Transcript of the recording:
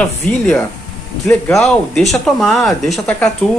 Maravilha, que legal, deixa tomar, deixa atacar tudo.